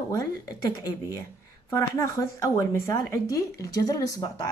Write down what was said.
والتكعيبية. فراح ناخذ أول مثال عندي الجذر ال17.